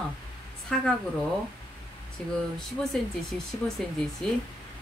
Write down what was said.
사각으로 지금 15cm씩 15cm씩.